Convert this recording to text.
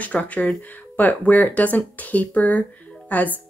Structured, but where it doesn't taper as